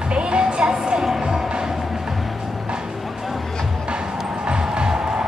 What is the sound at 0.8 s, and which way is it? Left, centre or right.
Music, centre.